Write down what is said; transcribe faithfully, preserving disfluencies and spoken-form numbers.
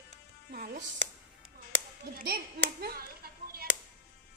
Males. Gede mapnya. Males aku lihat.